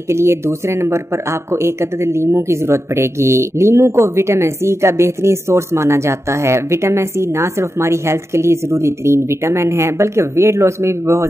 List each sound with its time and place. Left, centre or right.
0.1 s speech: right